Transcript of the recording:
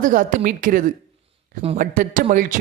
பாதுகாத்து மீட்கிறது. மட்டற்ற மகிழ்ச்சி.